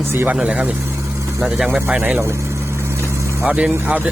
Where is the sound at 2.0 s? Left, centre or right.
Right.